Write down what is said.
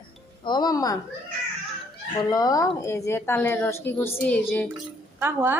ও মাম্মা বলো, এই যে তালের রস কি করছি, এই যে কাহুয়া।